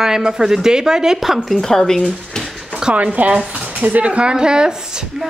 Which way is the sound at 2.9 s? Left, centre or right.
Right.